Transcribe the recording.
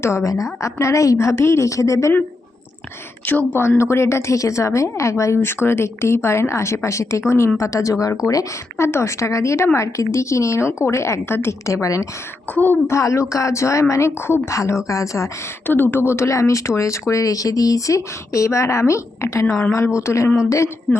হবে না, আপনারা এইভাবেই রেখে দেবেন, চোখ বন্ধ করে এটা থেকে যাবে। একবার ইউজ করে দেখতেই পারেন। আশেপাশে থেকেও নিম পাতা জোগাড় করে বা 10 টাকা দিয়ে এটা মার্কেট দিয়ে কিনে এনেও করে একবার দেখতে পারেন। খুব ভালো কাজ হয়, মানে খুব ভালো কাজ হয়। তো দুটো বোতলে আমি স্টোরেজ করে রেখে দিয়েছি। এবার আমি একটা নর্মাল বোতলের মধ্যে।